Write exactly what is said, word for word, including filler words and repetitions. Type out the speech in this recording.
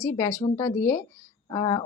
বেসনটা দিয়ে।